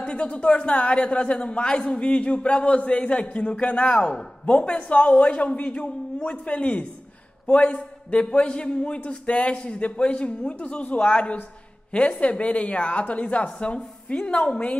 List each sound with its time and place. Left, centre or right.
0.0 s a man's voice: left